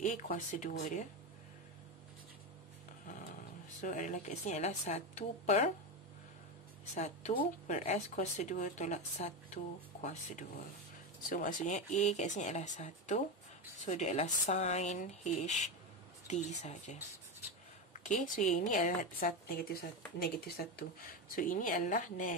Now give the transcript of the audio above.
A kuasa 2 dia. So adalah kat sini adalah 1 per 1 per S kuasa 2 tolak 1 kuasa 2. So maksudnya A kat sini adalah 1. So dia adalah sin H T saja. Okay, so ini adalah negatif 1, negatif 1. So ini adalah